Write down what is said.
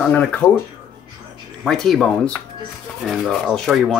I'm going to coat my T-bones, and I'll show you one.